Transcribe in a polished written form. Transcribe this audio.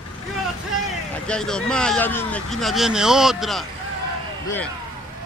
Aquí hay dos más, ya viene en la esquina viene otra. Ve.